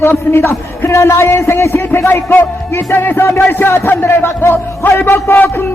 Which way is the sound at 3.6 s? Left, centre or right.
Left.